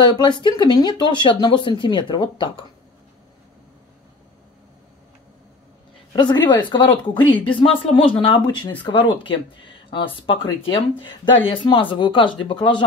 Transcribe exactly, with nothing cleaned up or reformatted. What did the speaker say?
Пластинками не толще одного сантиметра. Вот так. Разогреваю сковородку гриль без масла. Можно на обычной сковородке а, с покрытием. Далее смазываю каждый баклажан.